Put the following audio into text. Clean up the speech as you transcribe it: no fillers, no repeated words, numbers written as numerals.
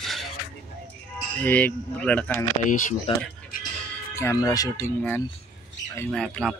ये एक लड़का है मेरा, ये shooter, camera shooting man. भाई मैं अपना।